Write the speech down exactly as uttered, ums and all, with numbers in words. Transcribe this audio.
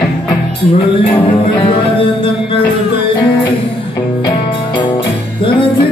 Well, you can look right in the mirror, baby. Then I think.